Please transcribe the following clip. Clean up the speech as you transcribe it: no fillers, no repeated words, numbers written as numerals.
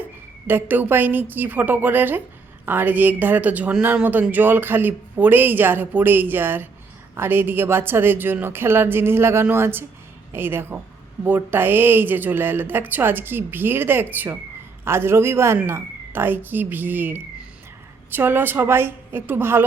দেখতেও পাইনি কি ফটো করে রে। আর এই যে একধারে তো ঝর্ণার মতন জল খালি পড়েই যার পড়েই যার। আর এদিকে বাচ্চাদের জন্য খেলার জিনিস লাগানো আছে। এই দেখো বোটটা এই যে চলে এলো, দেখছো আজ কি ভিড় দেখছো? আজ রবিবার না, তাই কি ভিড়। চলো সবাই একটু ভালো।